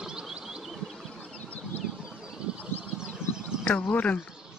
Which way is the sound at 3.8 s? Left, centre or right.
Left.